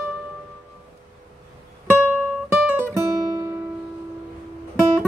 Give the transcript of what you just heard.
(no speech)